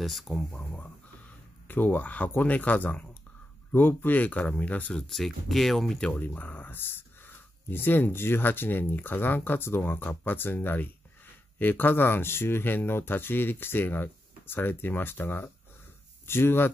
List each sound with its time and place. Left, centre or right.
0.0 s speech: centre
0.5 s speech: centre
1.7 s speech: left
4.9 s speech: centre
6.1 s speech: left